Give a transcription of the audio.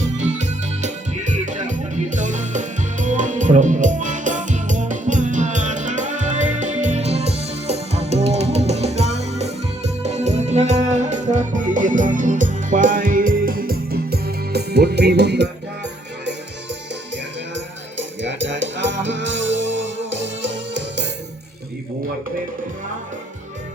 พี่จะอุทิศตน รวม หัวต้องห่มผ้าไตร อโหสิกรรมเถิดนะถ้าพี่ทำไป บุญมีผลกรรม อย่าได้อาวรณ์ ที่บวชเป็นพระ